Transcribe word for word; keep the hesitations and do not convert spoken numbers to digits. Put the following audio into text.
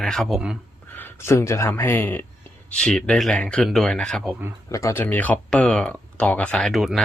นะครับผม ซึ่งจะทำให้ฉีดได้แรงขึ้นด้วยนะครับผม แล้วก็จะมี copper ต่อกับสายดูดน้ำ